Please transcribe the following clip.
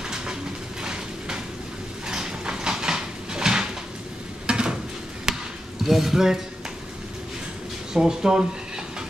One plate, sauce done.